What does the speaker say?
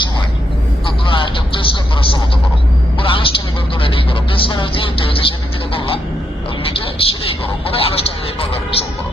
সময় তোমরা একটা প্রেস কনফারেন্সের মতো করো, পুরো আনুষ্ঠানিকভাবে তোমরা এটাই করো। প্রেস কনফারেন্স দিয়ে সেদিন যেটা করলাম মিটে সেটাই করো, পরে আনুষ্ঠানিক কনফারেন্স করো।